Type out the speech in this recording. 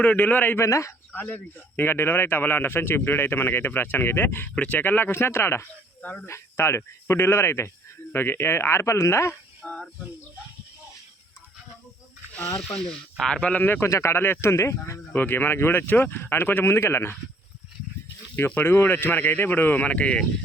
ఇప్పుడు డెలివరీ అయిపోయిందా? కాలేదు ఇంకా. ఇంకా డెలివరీ అయితే అవ్వాలంట ఫ్రెండ్స్. ఈ బ్రీడ్ అయితే మనకైతే ప్రస్తుతానికి అయితే ఇప్పుడు సెకండ్ లాక్ వచ్చినా త్రాడా? థర్డ్. తాడు. ఇప్పుడు డెలివరీ అయితే ఓకే. ఆరు పళ్ళు ఉందా? ఆరు పళ్ళు, ఆరు పళ్ళు. ఆరు పళ్ళ మీద కొంచెం కడలు వేస్తుంది. ఓకే, మనకి చూడొచ్చు. అండ్ కొంచెం ముందుకెళ్ళన్న. ఇక పొడుగు కూడా వచ్చి మనకైతే ఇప్పుడు మనకి.